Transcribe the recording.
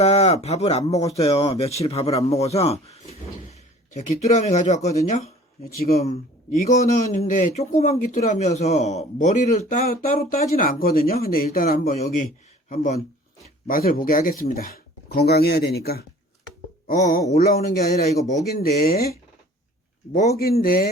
밥을 안 먹었어요. 며칠 밥을 안 먹어서 제가 귀뚜라미 가져왔거든요. 지금 이거는 근데 조그만 귀뚜라미여서 머리를 따로 따지는 않거든요. 근데 일단 한번 여기 한번 맛을 보게 하겠습니다. 건강해야 되니까. 올라오는 게 아니라 이거 먹인데. 먹인데.